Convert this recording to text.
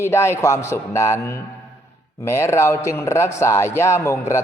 ได้ความสุขนั้น แม้เราจึงรักษาหญ้ามุงกระ